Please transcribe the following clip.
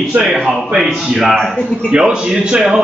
最好背起来，尤其是最后。